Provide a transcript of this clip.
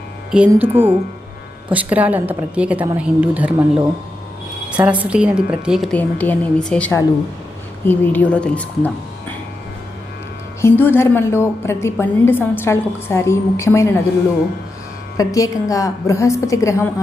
ఎందుకు పుష్కరాలు అంత ప్రత్యేకత మన హిందూ ధర్మంలో, సరస్వతీ నది ప్రత్యేకత ఏమిటి అనే విశేషాలు ఈ వీడియోలో తెలుసుకుందాం. హిందూ ధర్మంలో ప్రతి 12 సంవత్సరాలకు ఒకసారి ముఖ్యమైన నదులలో ప్రత్యేకంగా బృహస్పతి గ్రహం.